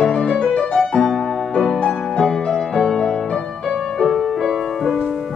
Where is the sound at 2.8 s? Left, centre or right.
Centre.